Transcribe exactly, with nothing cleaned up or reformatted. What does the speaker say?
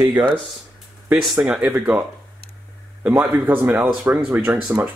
Hey guys, best thing I ever got. It might be because I'm in Alice Springs, we drink so much.